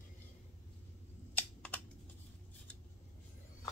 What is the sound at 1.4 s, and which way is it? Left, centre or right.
Typing, centre.